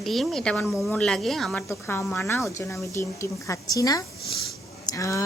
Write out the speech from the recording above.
ডিম, এটা আমার মোমোর লাগে, আমার তো খাওয়া মানা, ওর জন্য আমি ডিম টিম খাচ্ছি না।